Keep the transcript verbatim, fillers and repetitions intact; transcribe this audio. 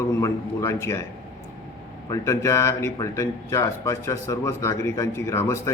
मुलांची आहे. फलटणच्या आणि फलटणच्या आसपासच्या सर्वच नागरिकांची, ग्रामस्थांची.